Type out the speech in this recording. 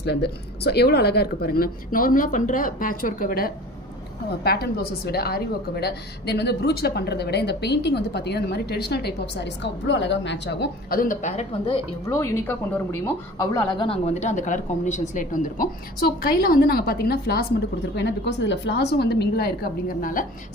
இருந்து. ஸோ எவ்வளோ அழகாக இருக்குது பாருங்களேன். நார்மலாக பண்ணுற பேட்ச் ஒர்க்கை விட, பேட்டர்ன் ப்ளவுசஸ் விட, ஆரி ஒர்க்கை விட, தென் வந்து ப்ரூச்சில் பண்ணுறதை விட இந்த பெயிண்டிங் வந்து பார்த்தீங்கன்னா இந்த மாதிரி traditional type of சாரீஸ்க்கு அவ்வளோ அழகாக மேட்ச் ஆகும். அதுவும் இந்த பேரட் வந்து எவ்வளோ யூனிக்காக கொண்டு வர முடியுமோ அவ்வளோ அழகாக நாங்கள் வந்துட்டு அந்த கலர் காம்பினேஷன்ஸில் எட்டு வந்திருக்கோம். ஸோ கையில் வந்து நாங்கள் பார்த்தீங்கன்னா ஃப்ளாஸ் மட்டும் கொடுத்துருக்கோம். ஏன்னா because இதில் ஃப்ளாஸும் வந்து மிங்கிளாக இருக்குது அப்படிங்கிறனால.